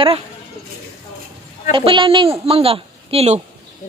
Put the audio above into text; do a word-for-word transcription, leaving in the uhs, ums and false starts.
Tara. Pila ning mangga? Kilo.